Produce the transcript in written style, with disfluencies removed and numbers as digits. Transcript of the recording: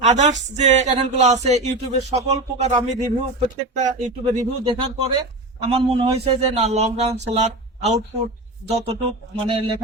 Others যে চ্যানেলগুলো আছে ইউটিউবে, সকল প্রকার আমি রিভিউ, প্রত্যেকটা ইউটিউবে রিভিউ দেখার পরে আমার মনে হয়েছে যে না, long run solar output যতটুকু মানে লেখা।